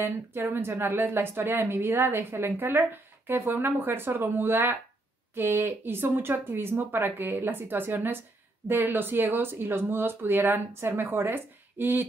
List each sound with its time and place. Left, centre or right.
0.0 s speech: right